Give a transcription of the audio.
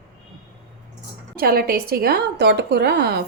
చాలా టేస్టీగా తోటకూర.